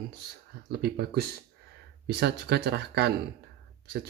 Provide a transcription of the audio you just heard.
Lebih bagus. Bisa juga cerahkan. Bisa.